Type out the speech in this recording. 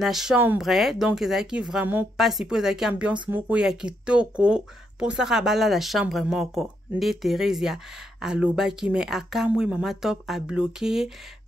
Chambre. Donc ezalaki vraiment mpasi mpo ezalaki ambiance moko ya kitoko, mposaka balala chambre moko nde Theresia alobaki. Mais akamwe, Mama Top abloquer ye.